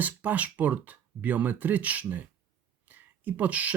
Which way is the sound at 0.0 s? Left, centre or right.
Right.